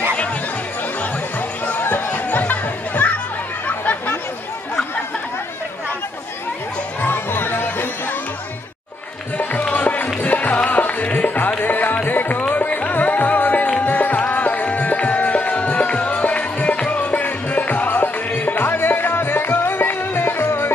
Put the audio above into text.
Radhe Radhe Govind Govind Radhe. Radhe Radhe Govind.